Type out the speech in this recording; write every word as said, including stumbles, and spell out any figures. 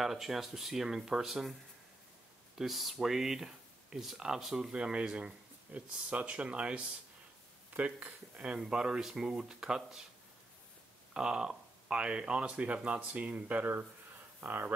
Had a chance to see them in person. This suede is absolutely amazing. It's such a nice, thick and buttery smooth cut. Uh, I honestly have not seen better uh,